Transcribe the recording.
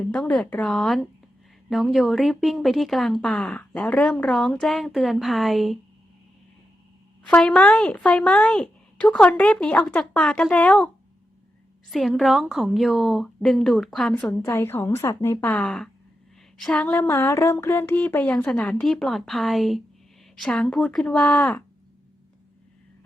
ต้องเดือดร้อน น้องโยรีบวิ่งไปที่กลางป่าและเริ่มร้องแจ้งเตือนภัย ไฟไหม้ ไฟไหม้ ทุกคนรีบหนีออกจากป่ากันเร็ว เสียงร้องของโยดึงดูดความสนใจของสัตว์ในป่า ช้างและม้าเริ่มเคลื่อนที่ไปยังสถานที่ปลอดภัย ช้างพูดขึ้นว่า